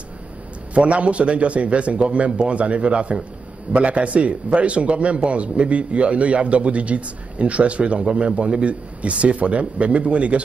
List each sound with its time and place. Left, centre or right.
0.7 s a man's voice: right